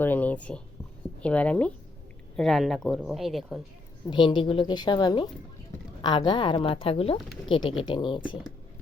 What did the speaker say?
করে নিয়েছি। এবার আমি রান্না করব। এই দেখুন, ভেন্ডিগুলোকে সব আমি আগা আর মাথাগুলো কেটে কেটে নিয়েছি।